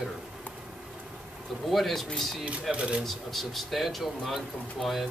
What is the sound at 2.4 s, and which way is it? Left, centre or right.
Speech, right.